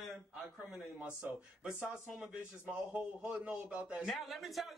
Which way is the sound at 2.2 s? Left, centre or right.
Centre.